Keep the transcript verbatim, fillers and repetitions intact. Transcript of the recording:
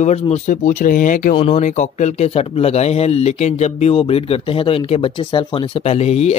Viewers मुझसे पूछ रहे हैं कि उन्होंने कॉकटेल के सेटअप लगाए हैं, लेकिन जब भी वो ब्रीड करते हैं तो इनके बच्चे सेल्फ होने से पहले ही।